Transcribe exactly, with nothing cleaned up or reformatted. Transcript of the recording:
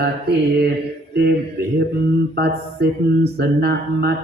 ติติวิปัสสิสนะมั